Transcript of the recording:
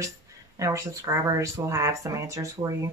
And our subscribers will have some answers for you.